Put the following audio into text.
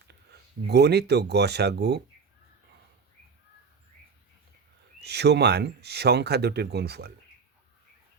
গণিত গসাগু সমান সংখ্যা দুটির গুণফল।